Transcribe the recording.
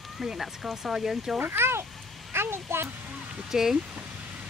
មកយើងដាក់ស្ករសយើងចូល ប៊ីចេង។